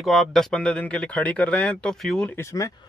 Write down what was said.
को आप 10-15 दिन के लिए खड़ी कर रहे हैं तो फ्यूल इसमें।